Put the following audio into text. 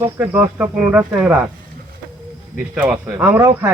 পক্ষে 10টা 15টা চ্যাংড়া ডিস্টার্ব আছে। আমরাও খাই।